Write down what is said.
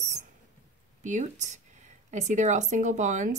But. I see they're all single bonds.